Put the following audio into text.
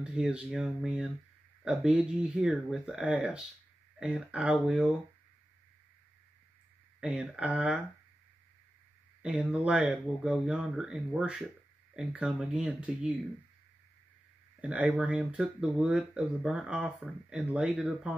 His young men, Abide ye here with the ass, and I and the lad will go yonder and worship, and come again to you. And Abraham took the wood of the burnt offering, and laid it upon